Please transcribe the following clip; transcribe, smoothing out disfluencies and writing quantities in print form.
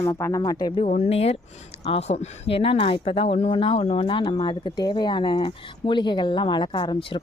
நம்ம பண்ண மாட்டோம். எப்படி 1 இயர் ஆகும். ஏன்னா நான் இப்போ தான் ஒன்று ஒன்றா நம்ம அதுக்கு தேவையான மூலிகைகள்லாம் வளர்க்க ஆரம்பிச்சிருக்கோம்.